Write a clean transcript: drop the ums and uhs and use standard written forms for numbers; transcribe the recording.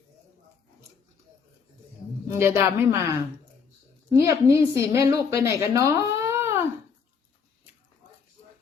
ยายดาไม่มา เงียบนี่สิแม่ลูกไปไหนกันเนาะ